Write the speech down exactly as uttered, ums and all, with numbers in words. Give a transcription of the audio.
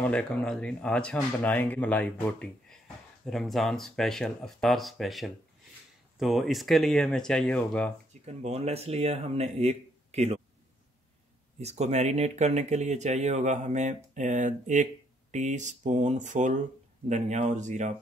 वालेकुम नाज़रीन, आज हम बनाएंगे मलाई बोटी रमज़ान स्पेशल, अफ्तार स्पेशल। तो इसके लिए हमें चाहिए होगा चिकन बोनलेस लिया हमने एक किलो। इसको मैरिनेट करने के लिए चाहिए होगा हमें एक टीस्पून फुल धनिया और ज़ीरा।